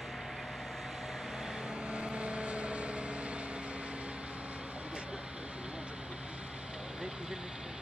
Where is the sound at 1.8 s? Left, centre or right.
Right.